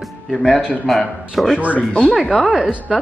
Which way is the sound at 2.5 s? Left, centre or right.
Right.